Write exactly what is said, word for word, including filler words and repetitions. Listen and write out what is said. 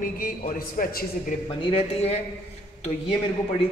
की, और इस पर अच्छी से ग्रिप बनी रहती है। तो ये मेरे को पड़ी।